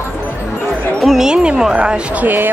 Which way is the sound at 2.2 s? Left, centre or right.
Right.